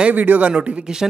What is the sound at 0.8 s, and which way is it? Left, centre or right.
Speech, centre.